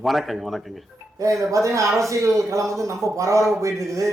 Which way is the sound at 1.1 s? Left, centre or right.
Right.